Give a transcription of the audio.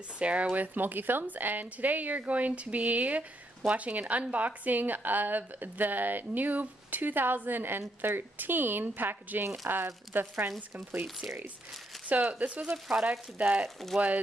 Sarah with Mulkey Films, and today you're going to be watching an unboxing of the new 2013 packaging of the Friends Complete series. So this was a product that was